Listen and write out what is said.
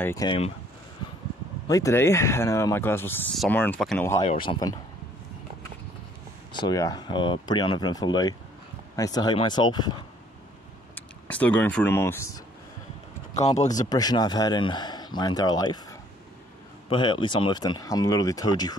I came late today, and my class was somewhere in fucking Ohio or something. So yeah, pretty uneventful day. I still hate myself. Still going through the most complex depression I've had in my entire life. But hey, at least I'm lifting. I'm literally Toji.